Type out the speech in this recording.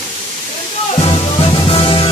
(no speech)